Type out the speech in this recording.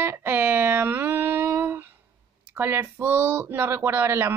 Colorful, no recuerdo ahora la